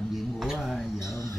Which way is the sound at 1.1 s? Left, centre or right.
Left.